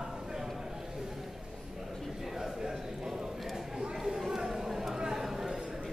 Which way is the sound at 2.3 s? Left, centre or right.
Centre.